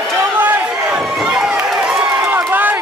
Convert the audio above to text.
Come on, Mike!